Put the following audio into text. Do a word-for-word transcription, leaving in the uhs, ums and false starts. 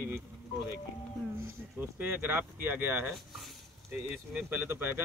पौधे की, तो उस पर ग्राफ्ट किया गया है। तो इसमें पहले तो बैगन।